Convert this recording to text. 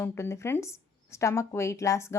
ఉంటుంది friends. Stomach wait లాస్గా.